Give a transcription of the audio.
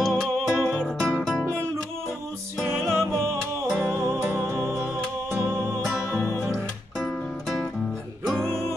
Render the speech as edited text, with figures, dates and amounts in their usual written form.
La luz y el amor. La luz.